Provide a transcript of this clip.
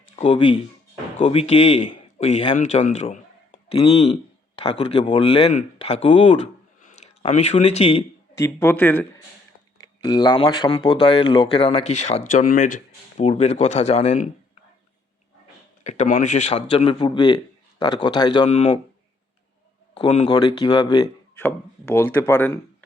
কবি কবি কে? ওই হেমচন্দ্র। তিনি ঠাকুরকে বললেন, ঠাকুর, আমি শুনেছি তিব্বতের লামা সম্প্রদায়ের লোকেরা নাকি 7 জন্মের পূর্বের কথা জানেন। একটা মানুষের 7 জন্মের পূর্বে তার কোথায় জন্ম, কোন ঘরে, কিভাবে সব বলতে পারেন।